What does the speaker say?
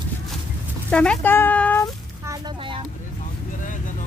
Assalamualaikum. Halo sayang.